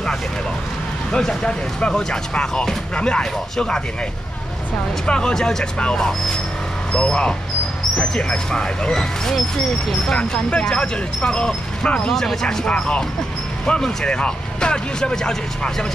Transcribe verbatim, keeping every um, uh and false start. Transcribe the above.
家庭的无？好食家庭一百块食一百块，有人欲爱无？小家庭的，一百块食食一百有无？无吼，啊，这爱一百个就好啦。我也是减重专家。欲食就是一百块，肉鸡啥物食一百块？我问一下吼，肉鸡啥物食就是一百，啥物？